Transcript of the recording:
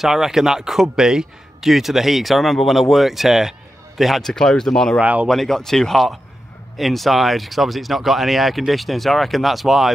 So I reckon that could be due to the heat, because I remember when I worked here, they had to close the monorail when it got too hot inside, because obviously it's not got any air conditioning, so I reckon that's why.